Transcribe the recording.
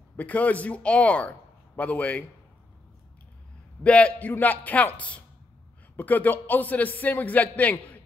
Because you are, by the way, that you do not count. Because they'll also say the same exact thing.